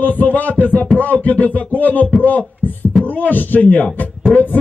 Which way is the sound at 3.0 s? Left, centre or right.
Left.